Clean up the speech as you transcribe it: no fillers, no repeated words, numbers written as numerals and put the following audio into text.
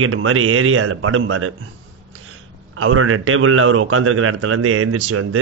மாதிரி ஏறி அதில் படும்பார். அவரோட டேபிளில் அவர் உட்காந்துருக்கிற இடத்துலேருந்து எழுந்திரிச்சு வந்து.